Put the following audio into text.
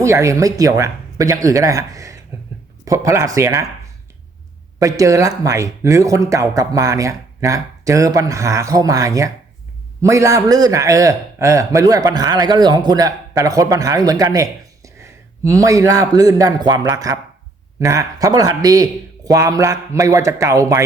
ผู้ใหญ่ไม่เกี่ยวนะเป็นอย่างอื่นก็ได้ฮะ พระรหัสเสียนะ ไปเจอรักใหม่ หรือคนเก่ากลับมาเนี่ยนะเจอปัญหาเข้ามาเงี้ย ไม่ราบรื่นอ่ะ ไม่รู้ว่าปัญหาอะไรก็เรื่องของคุณอะแต่ละคนปัญหาไม่เหมือนกันเนี่ย ไม่ราบรื่นด้านความรักครับ นะถ้าพฤหัสดีความรักไม่ว่าจะเก่าใหม่